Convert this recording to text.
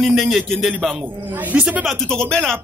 Ndenge ekendeli bango, biso mpe bato tokobela.